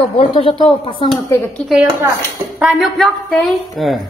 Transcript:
O bolo, eu já tô passando manteiga aqui, que aí eu já... Pra mim o pior que tem. É.